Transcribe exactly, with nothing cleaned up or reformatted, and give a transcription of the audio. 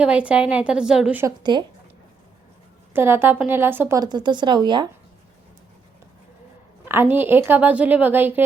ठेवायचं आहे, नाहीतर जळू शकते. तर आता आपण याला असं परततच राहूया. आणि एका बाजूला बघा इकडे.